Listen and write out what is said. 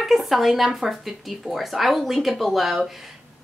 Is selling them for $54, so I will link it below.